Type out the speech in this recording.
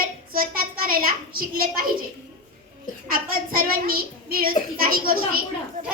स्वतःच करायला शिकले पाहिजे. आपण सर्वांनी मिळून काही गोष्टी.